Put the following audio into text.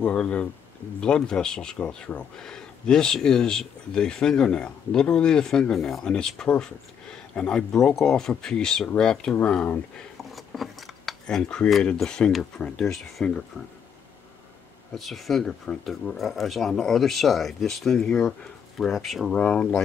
Where the blood vessels go through. This is the fingernail, literally the fingernail, and it's perfect. And I broke off a piece that wrapped around and created the fingerprint. There's the fingerprint. That's the fingerprint that is on the other side. This thing here wraps around.